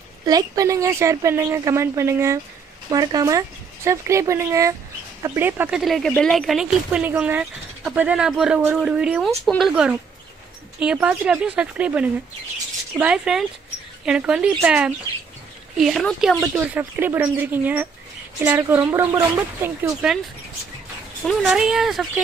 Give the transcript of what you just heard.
Like பண்ணுங்கள், share பண்ணுங்கள், comment பண்ணுங்கள், மறக்காமல் சப்ஸ்கிரைப் பண்ணுங்கள். அப்படியே பக்கத்தில் இருக்க பெல் ஐக்கானே கிளிக் பண்ணிக்கோங்க. அப்போ தான் நான் போடுற ஒரு ஒரு வீடியோவும் உங்களுக்கு வரும். நீங்கள் பார்த்துட்டு அப்படியே சப்ஸ்கிரைப் பண்ணுங்கள். Bye friends. எனக்கு வந்து இப்போ 251 சப்ஸ்கிரைபர் வந்திருக்கீங்க. எல்லாருக்கும் ரொம்ப ரொம்ப ரொம்ப thank you friends. இன்னும் நிறைய சப்ஸ்கிரைப்.